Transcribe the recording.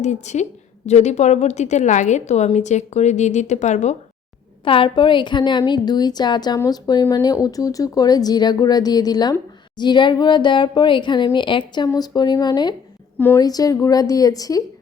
দিচ্ছি, যদি পরবর্তীতে লাগে তো আমি চেক করে দিয়ে দিতে পারবো। তারপর এখানে আমি 2 চা চামচ পরিমাণে উঁচু উঁচু করে জিরা গুঁড়া দিয়ে দিলাম। জিরার গুঁড়া দেওয়ার পর এখানে আমি 1 চামচ পরিমাণে মরিচের গুঁড়া দিয়েছি।